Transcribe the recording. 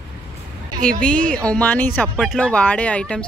ఇవి ఒమానీస్ అప్పట్లో వాడే ఐటమ్స్.